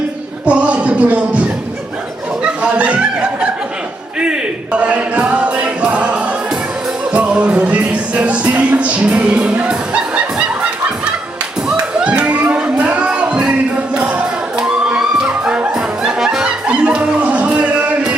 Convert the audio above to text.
Погладьте ту лямпу. А де? І Давай наливай, породився в січні. Прийдна, прийдна, многая.